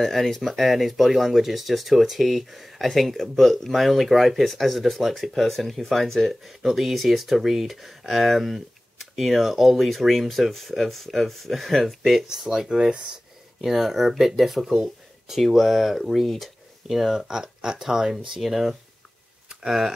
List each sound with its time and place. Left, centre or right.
0.0 s speech: centre
6.6 s speech: centre; by 13.2 s right
13.6 s speech: centre